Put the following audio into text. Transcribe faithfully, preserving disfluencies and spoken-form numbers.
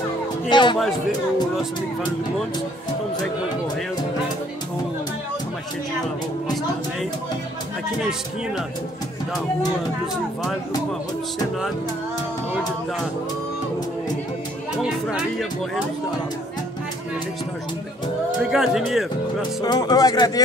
E eu mais o nosso amigo Valdo Gomes, estamos aí concorrendo com a marchinha de carnaval nossa também, aqui na esquina da Rua dos Inválidos com a Rua do Senado, onde está o Confraria Boêmios da Lapa. E a gente está junto aqui. Obrigado, Zemir. Um abração. Eu, eu agradeço.